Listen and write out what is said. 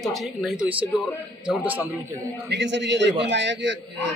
तो ठीक, नहीं तो इससे भी और जबरदस्त आंदोलन किया जाएगा। लेकिन सर ये देखने में आया कि।